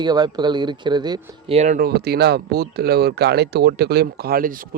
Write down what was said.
வாய்ப்புகள் இருக்கிறது. ஏனென்று பார்த்தீங்கன்னா பூத்தில் இருக்க அனைத்து ஓட்டுகளையும் காலேஜ் ஸ்கூல்.